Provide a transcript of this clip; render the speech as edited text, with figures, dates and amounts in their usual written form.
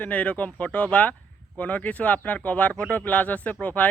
এরকম ফটো বা কোনো কিছু আপনার cover photo plus হচ্ছে প্রোফাইল।